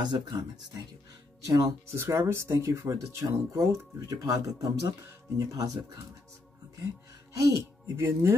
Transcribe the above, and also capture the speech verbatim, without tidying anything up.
Positive comments. Thank you. Channel subscribers, thank you for the channel growth, with your positive thumbs up and your positive comments. Okay. Hey, if you're new,